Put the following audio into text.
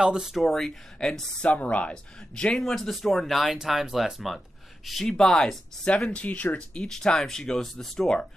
Tell the story and summarize. Jane went to the store 9 times last month. She buys 7 t-shirts each time she goes to the store.